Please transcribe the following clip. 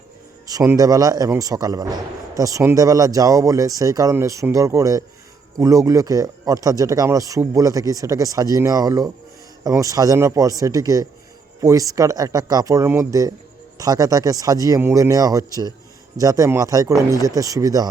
সন্ধেবেলা এবং সকালবেলা। তা সন্ধেবেলা যাওয়া বলে সেই কারণে সুন্দর করে কুলোগুলোকে, অর্থাৎ যেটাকে আমরা স্যুপ বলে থাকি, সেটাকে সাজিয়ে নেওয়া হলো এবং সাজানোর পর সেটিকে পরিষ্কার একটা কাপড়ের মধ্যে থাকে থাকে সাজিয়ে মুড়ে নেওয়া হচ্ছে, যাতে মাথায় করে নিয়ে যেতে সুবিধা হয়।